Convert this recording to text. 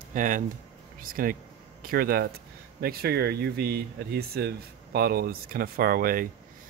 And I'm just gonna cure that. Make sure your UV adhesive bottle is kind of far away.